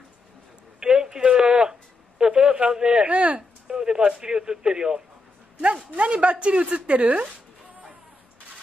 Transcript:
元気だよ。お父さんね。うん。でバッチリ映ってるよ。何バッチリ映ってる？